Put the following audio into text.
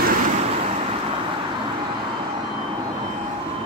(no speech)